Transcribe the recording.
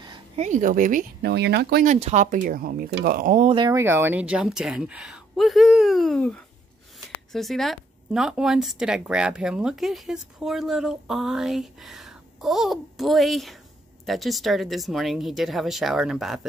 There you go, baby. No, you're not going on top of your home. You can go, oh, there we go. And he jumped in. Woohoo! So see that? Not once did I grab him. Look at his poor little eye. Oh, boy. That just started this morning. He did have a shower and a bath.